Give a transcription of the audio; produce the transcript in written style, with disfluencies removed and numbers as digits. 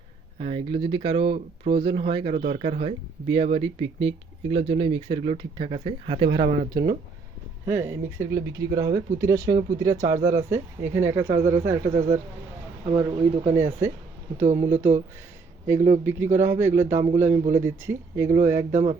হ্যাঁ, এগুলো যদি কারো প্রয়োজন হয়, কারো দরকার হয়, বিয়াবাড়ি, পিকনিক, এগুলোর জন্য এই মিক্সারগুলো ঠিকঠাক আছে, হাতে ভাড়া বানানোর জন্য। হ্যাঁ, এই মিক্সারগুলো বিক্রি করা হবে। প্রতিটার সঙ্গে প্রতিটা চার্জার আছে, এখানে একটা চার্জার আছে, আরেকটা চার্জার আমার ওই দোকানে আছে। তো মূলত এগুলো বিক্রি করা হবে। এগুলোর দামগুলো আমি বলে দিচ্ছি। এগুলো একদম।